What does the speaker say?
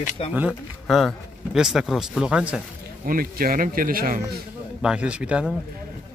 Buni, ha, Vesta Cross puli qancha? 12,5 kelishamiz. Bank ish bitadimi?